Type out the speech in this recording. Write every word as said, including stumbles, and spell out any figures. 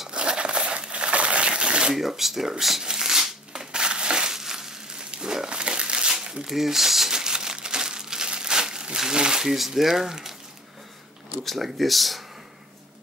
Be upstairs. Yeah, this is one piece there. Looks like this.